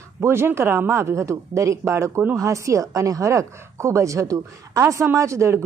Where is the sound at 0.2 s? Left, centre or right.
Right.